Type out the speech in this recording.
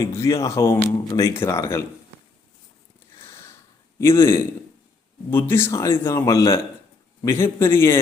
யுக்தியாகவும் நினைக்கிறார்கள். இது புத்திசாலித்தனம் அல்ல, மிகப்பெரிய.